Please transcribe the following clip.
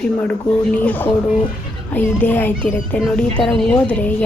ಮಡಗು, ನೀರು ಕೊಡು, ಇದೇ ಆಯ್ತಿರುತ್ತೆ ನೋಡಿ. ಈ ಥರ ಹೋದರೆ.